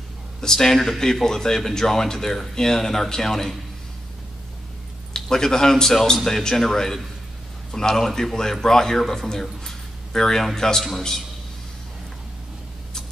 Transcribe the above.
The standard of people that they have been drawing to their inn in our county. Look at the home sales that they have generated from not only people they have brought here, but from their very own customers.